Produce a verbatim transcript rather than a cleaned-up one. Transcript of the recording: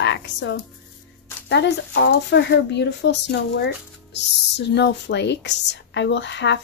Black. So that is all for her beautiful snowwork snowflakes. I will have